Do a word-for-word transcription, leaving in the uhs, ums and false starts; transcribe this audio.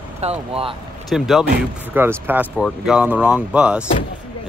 Tell him why. Tim W forgot his passport and got on the wrong bus.